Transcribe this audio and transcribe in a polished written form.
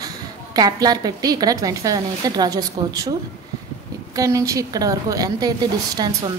Capital are పెట్టి ఇక్కడ 25 అని అయితే డ్రా చేసుకోవచ్చు. ఇక్కడ నుంచి ఇక్కడ వరకు ఎంతైతే డిస్టెన్స్ ఉందో.